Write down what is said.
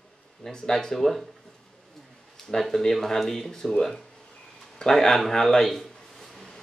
នឹងស្ដេចសួរ ស្ដេចពនាមមហាលីនឹងសួរ ខ្លះអានមហាល័យ។